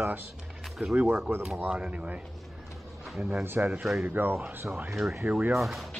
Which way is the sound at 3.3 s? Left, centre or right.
Right.